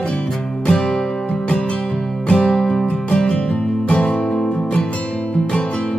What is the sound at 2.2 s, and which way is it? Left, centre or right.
Music, left.